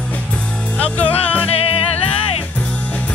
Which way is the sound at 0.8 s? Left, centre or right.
Left.